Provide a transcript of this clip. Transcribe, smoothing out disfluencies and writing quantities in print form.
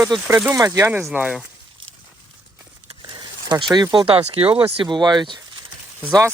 Що тут придумати, я не знаю. Так що і в Полтавській області бувають засухи.